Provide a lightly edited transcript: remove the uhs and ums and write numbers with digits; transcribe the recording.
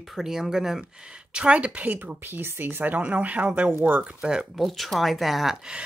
Pretty. I'm going to try to paper piece these. I don't know how they'll work, but we'll try that.